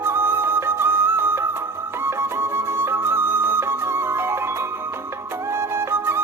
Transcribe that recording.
(no speech)